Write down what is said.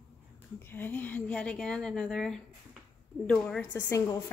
Okay, and yet again, another door. It's a single.